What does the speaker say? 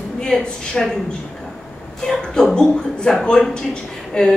Nie strzelił dzika. Jak to Bóg zakończyć?